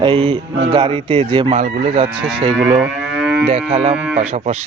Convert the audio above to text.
এই গাড়িতে যে মালগুলো যাচ্ছে সেইগুলো দেখালাম, পাশাপাশি।